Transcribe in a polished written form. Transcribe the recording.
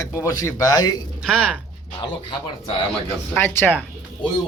এক প্রবাসী ভাই হ্যাঁ ভালো খাবার চায় আমার কাছে। আচ্ছা। ওই।